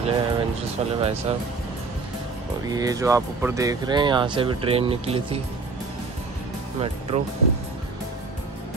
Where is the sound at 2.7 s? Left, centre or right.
Centre.